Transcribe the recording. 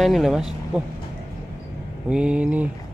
Ini loh, Mas. Wah. Ini.